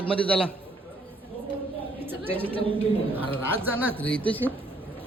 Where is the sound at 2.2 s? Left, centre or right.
Centre.